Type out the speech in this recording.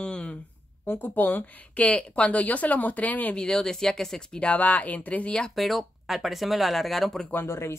Un cupón que cuando yo se los mostré en el video decía que se expiraba en 3 días, pero al parecer me lo alargaron porque cuando revisé